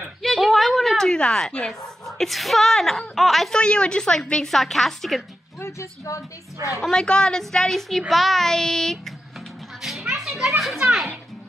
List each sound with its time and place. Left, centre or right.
0.2 s a sound: centre
2.0 s speech: centre
3.5 s a woman's voice: centre
5.6 s a woman's voice: left
6.8 s a woman's voice: centre
9.8 s children playing: centre
10.8 s a child's voice: centre